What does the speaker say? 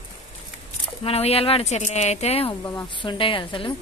మన ఉయ్యాలవాడ చెర్లు అయితే మస్తు ఉంటాయి కదా అసలు.